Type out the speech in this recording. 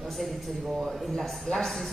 Os he dicho, digo, en las clases.